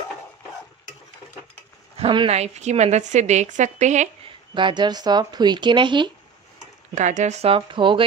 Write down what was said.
हम नाइफ की मदद से देख सकते हैं गाजर सॉफ्ट हुई कि नहीं। गाजर सॉफ्ट हो गई।